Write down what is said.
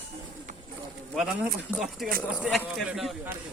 বাদামের 10 টাকা, 10 টাকা।